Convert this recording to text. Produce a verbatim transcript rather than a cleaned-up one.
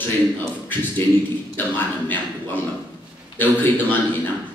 Trend of Christianity teman meng wang la. Deu khai teman ina.